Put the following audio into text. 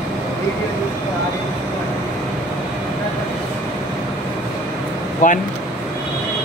One.